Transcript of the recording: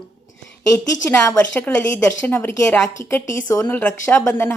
ಇತ್ತೀಚಿನ ವರ್ಷಗಳಲ್ಲಿ ದರ್ಶನ್ ಅವರಿಗೆ ರಾಖಿ ಕಟ್ಟಿ ಸೋನಲ್ ರಕ್ಷಾಬಂಧನ.